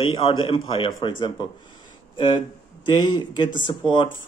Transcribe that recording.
They are the empire, for example. They get the support.